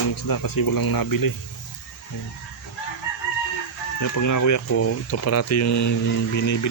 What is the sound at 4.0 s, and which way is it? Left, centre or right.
Speech, left.